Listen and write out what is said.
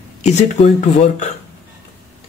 Is it going to work?